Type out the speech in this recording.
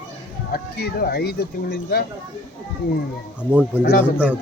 ಅಕ್ಕಿದು 5 ತಿಂಗಳಿಂದ ಅಮೌಂಟ್ ಬಂದಿಲ್ಲ ಅಂತ.